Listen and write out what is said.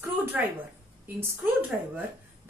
Screwdriver. In screwdriver,